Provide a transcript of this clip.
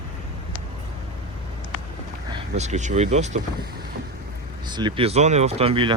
Безключовий доступ. Сліпі зони в автомобіля.